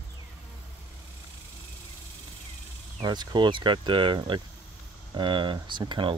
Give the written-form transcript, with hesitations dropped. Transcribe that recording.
Oh, that's cool. It's got the some kind of